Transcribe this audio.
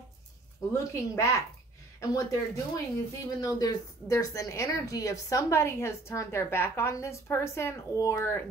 Looking back. And what they're doing is, even though there's an energy of somebody has turned their back on this person, or